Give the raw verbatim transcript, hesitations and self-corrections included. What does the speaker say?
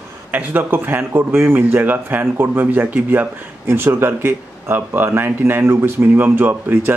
ऐसे तो आपको फैन कोड में भी मिल जाएगा, फैन कोड में भी जाके भी आप इंस्टॉल करके आप ninety nine rupees minimum जो आप रिचार्ज।